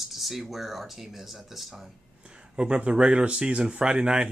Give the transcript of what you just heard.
To see where our team is at this time. Open up the regular season Friday night.